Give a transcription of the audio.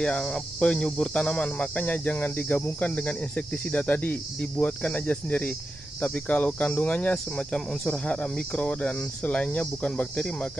Yang penyubur tanaman, makanya jangan digabungkan dengan insektisida tadi, dibuatkan aja sendiri. Tapi kalau kandungannya semacam unsur hara mikro dan selainnya bukan bakteri, maka